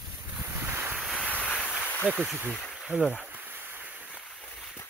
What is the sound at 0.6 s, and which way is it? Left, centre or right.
Wind, right.